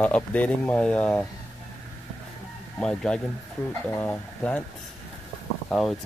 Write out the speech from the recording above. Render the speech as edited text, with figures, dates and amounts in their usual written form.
Updating my dragonfruit plant, how it's